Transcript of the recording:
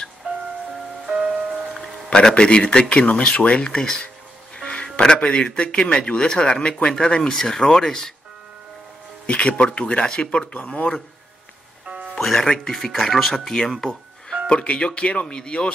Para pedirte que no me sueltes, para pedirte que me ayudes a darme cuenta de mis errores y que por tu gracia y por tu amor pueda rectificarlos a tiempo. Porque yo quiero, mi Dios,